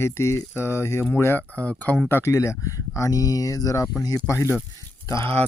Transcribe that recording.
ते हे मुळ्या खाऊन टाकलेल्या. आणि जर आपण हे पाहिलं तर हा.